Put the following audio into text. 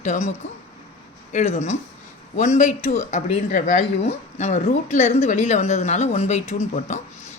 டேர்முக்கும் எழுதணும். 1 பை 2 அப்படின்ற வேல்யூவும் நம்ம ரூட்லேருந்து வெளியில் வந்ததுனால 1 பை 2ன்னு போட்டோம்.